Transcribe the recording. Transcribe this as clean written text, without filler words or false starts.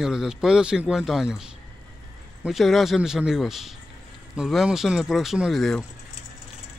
Después de 50 años. Muchas gracias, mis amigos. Nos vemos en el próximo video.